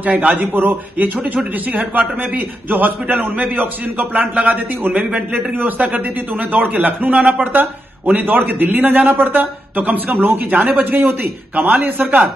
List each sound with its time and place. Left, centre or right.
0.0 s a man's voice: right
8.2 s a man's voice: right